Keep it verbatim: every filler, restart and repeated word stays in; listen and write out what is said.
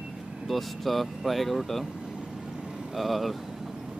দশটা প্রায় এগারোটা। আর।